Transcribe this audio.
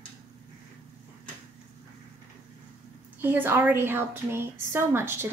He has already helped me so much today.